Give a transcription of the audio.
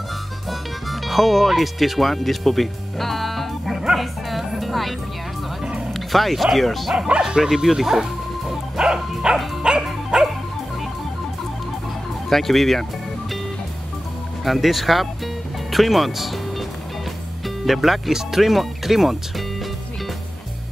How old is this one, this puppy? He's 5 years old. 5 years. It's pretty beautiful. Thank you, Vivian. And this have 3 months. The black is 3 months.